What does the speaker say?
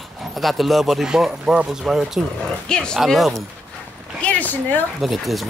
I got the love of the barbers right here too. Get it, Chanel. I love them. Get it, Chanel. Look at this, man.